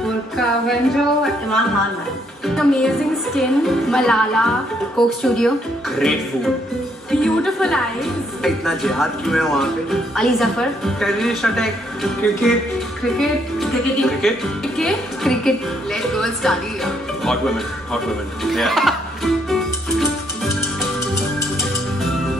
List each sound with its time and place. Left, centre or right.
0.4 s a woman's voice: centre
7.1 s a woman's voice: centre
18.4 s music: centre